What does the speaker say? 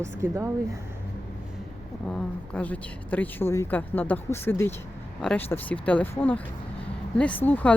Скидали. Кажуть, три чоловіка на даху сидить, а решта всі в телефонах. Не слухали.